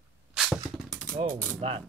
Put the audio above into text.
Oh, that.